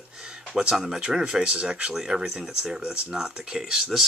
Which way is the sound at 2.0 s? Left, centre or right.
Centre.